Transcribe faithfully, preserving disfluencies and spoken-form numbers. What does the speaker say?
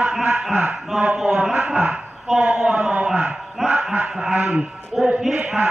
นะอะนปนะอะปอนอะนะอะอังอุนิอะ